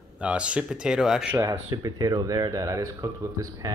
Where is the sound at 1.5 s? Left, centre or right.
Right.